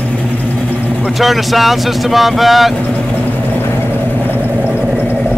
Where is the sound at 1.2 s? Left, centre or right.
Centre.